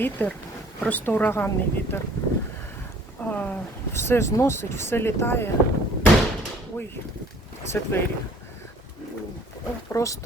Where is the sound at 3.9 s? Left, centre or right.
Left.